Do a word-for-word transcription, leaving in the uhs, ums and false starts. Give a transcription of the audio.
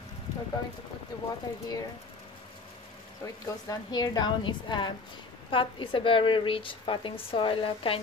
We're going to put the water here, so it goes down here. Down is a pot is a very rich potting soil, a kind.